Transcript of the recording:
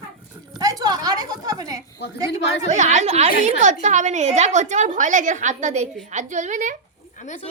এই চ, আরে করতে হবে না। ওই আর আর ইন করতে হবে না, যা করছে আমার ভয় লাগে। হাতটা দেখি, হাত জ্বলবে না। আমি।